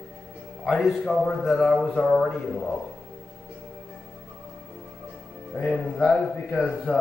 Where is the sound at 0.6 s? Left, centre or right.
Centre.